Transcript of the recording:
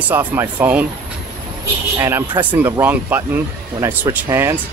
Off my phone, and I'm pressing the wrong button when I switch hands.